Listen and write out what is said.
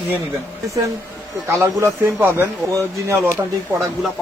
নিয়ে নেবেন। সেম কালারগুলো সেম পাবেন, অরিজিনাল অথেন্টিক প্রোডাক্টগুলো।